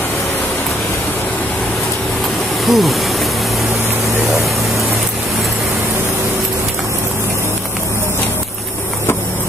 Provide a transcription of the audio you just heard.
Whew.